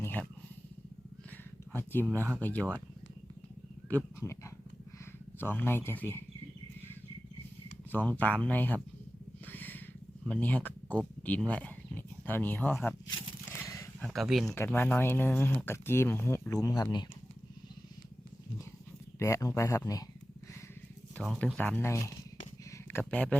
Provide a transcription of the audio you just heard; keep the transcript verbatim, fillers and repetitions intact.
นี่ครับ พอจิ้มแล้วเขาก็หยอด กึบเนี่ย สองในจังสิ สองสามในครับ มันนี้ฮะก็กบดินไว้นี่เท่านี้พอครับ เราก็เว้นกันมาหน่อยนึงก็จิ้มหุหลุมครับนี่ แปะลงไปครับนี่ สองถึงสามใน ก็แปะไป